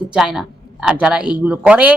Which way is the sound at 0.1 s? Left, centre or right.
Centre.